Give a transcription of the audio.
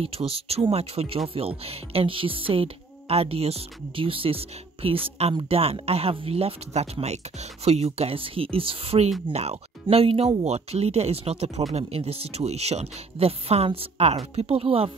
It was too much for Jovial, and she said, adios, deuces, peace, I'm done. I have left that mic for you guys. He is free now. Now, you know what? Lydia is not the problem in this situation. The fans are. People who have